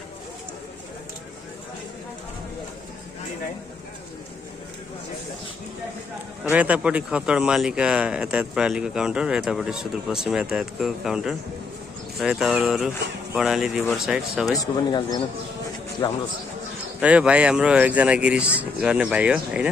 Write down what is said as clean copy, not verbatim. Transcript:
र यतापट्टि खप्तड मालिका यातायात प्रणालीको काउन्टर, र यतापट्टि सुदूरपश्चिम यातायातको काउन्टर, र यता अरू अरू कर्णाली रिभर साइड सबै। यसको पनि निकाल्दैन यो हाम्रो। र यो भाइ हाम्रो एकजना गिरिस गर्ने भाइ हो हैन।